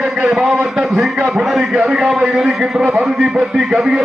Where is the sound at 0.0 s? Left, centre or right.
Centre.